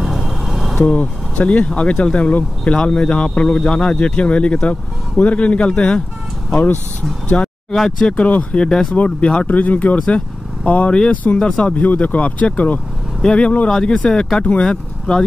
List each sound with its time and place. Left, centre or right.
0.0 s vehicle: centre
0.8 s speech: left
6.5 s speech: left
7.7 s speech: centre
8.1 s speech: left